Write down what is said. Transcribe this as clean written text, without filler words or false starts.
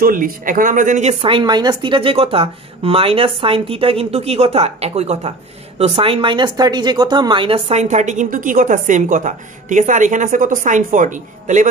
40। এখন আমরা জানি যে sign minus theta যে কথা, minus sine theta কিন্তু কি কথা? একই কথা। তো সাইন -30 যে কথা, মাইনাস সাইন 30 কিন্তু কি কথা? সেম কথা, ঠিক আছে? আর এখানে আছে কত? সাইন 40। তাহলে এবার